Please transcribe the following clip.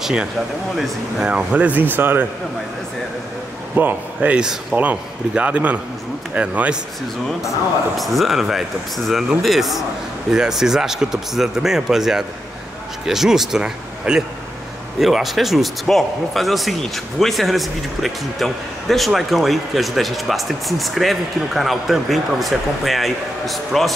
Já deu um rolezinho, né? É, um rolezinho só, né? Não, mas é zero, é zero. Bom, é isso. Paulão, obrigado, hein, mano. Tamo junto. É nóis. Precisou. Tá na hora. Tô precisando, velho. Tô precisando de um desses. Vocês acham que eu tô precisando também, rapaziada? Acho que é justo, né? Olha. Eu acho que é justo. Bom, vou fazer o seguinte, vou encerrando esse vídeo por aqui então. Deixa o likeão aí, que ajuda a gente bastante. Se inscreve aqui no canal também pra você acompanhar aí os próximos.